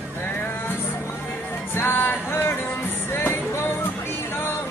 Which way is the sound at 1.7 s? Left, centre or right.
Left.